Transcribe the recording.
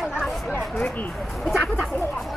Turkey.